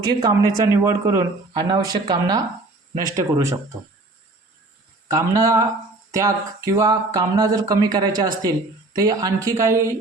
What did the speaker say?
योग्य कामनेचा निवड करून अनावश्यक कामना नष्ट करू शकतो. कामना त्याग किंवा कामना जर कमी करायच्या असतील तर आणखी काही.